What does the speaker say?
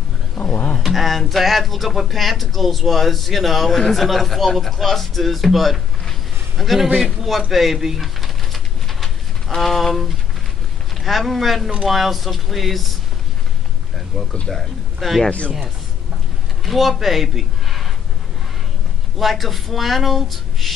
Oh, wow. And I had to look up what pantacles was, you know, and it's another form of clusters, but I'm going to read War Baby. Haven't read in a while, so please. And welcome back. Thank you. Yes. War Baby. Like a flanneled